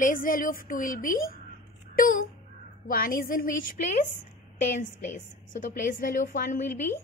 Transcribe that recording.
Place value of 2 will be 2. 1 is in which place? Tens place. So the place value of 1 will be